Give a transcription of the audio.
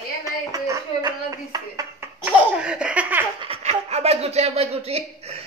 আবার খুশি, আবার খুশি।